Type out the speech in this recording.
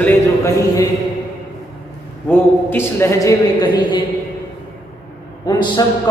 जो कही हैं वो किस लहजे में कही हैं, उन सब का।